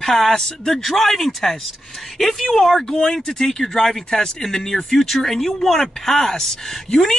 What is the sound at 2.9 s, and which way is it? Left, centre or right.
Speech, centre.